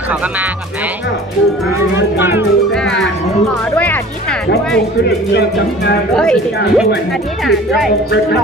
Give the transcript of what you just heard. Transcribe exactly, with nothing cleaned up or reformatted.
ขอกันมาก่อนไหม ขอด้วยอธิษฐานด้วย เฮ้ย อธิษฐานด้วย